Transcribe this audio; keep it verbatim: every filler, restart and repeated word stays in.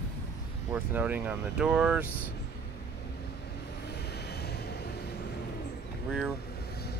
Worth noting on the doors. Rear.